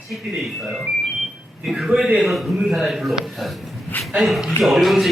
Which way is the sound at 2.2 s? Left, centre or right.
Centre.